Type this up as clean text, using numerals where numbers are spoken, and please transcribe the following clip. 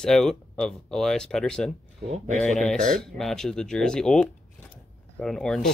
Out of Elias Pettersson. Cool. Very nice. Card. Matches the jersey. Oh, got an orange.